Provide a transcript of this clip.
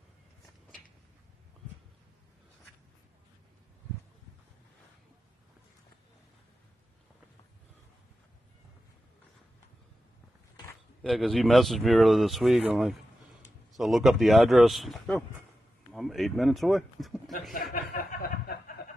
Yeah, because he messaged me earlier this week. I'm like, so look up the address. Oh, I'm 8 minutes away.